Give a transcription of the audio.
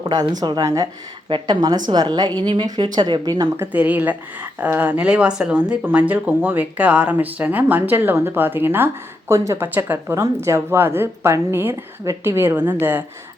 கூடாதுன்னு சொல்கிறாங்க. வெட்ட மனசு வரல. இனிமேல் ஃப்யூச்சர் எப்படின்னு நமக்கு தெரியல. நிலைவாசல் வந்து இப்போ மஞ்சள் குங்குமம் வைக்க ஆரம்பிச்சிட்டாங்க. மஞ்சளில் வந்து பார்த்திங்கன்னா கொஞ்சம் பச்சை கற்பூரம், ஜவ்வாது, பன்னீர், வெட்டி வேர் வந்து இந்த